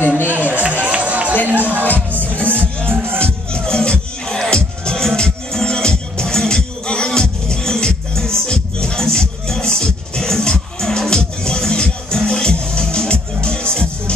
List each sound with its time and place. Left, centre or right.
0.5 s run: right
1.5 s music: right
3.5 s music: centre